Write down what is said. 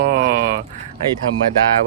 ไอ้ธรรมดา